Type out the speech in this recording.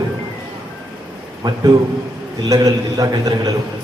മറ്റു ജില്ലകളിൽ, ജില്ലാ കേന്ദ്രങ്ങളിലും.